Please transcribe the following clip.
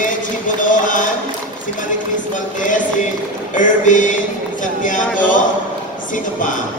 Reggie Bonoan, si Maricris Valdez, si Irvin Santiago, sino pa?